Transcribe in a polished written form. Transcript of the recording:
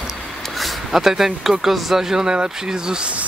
A tady ten kokos zažil nejlepší.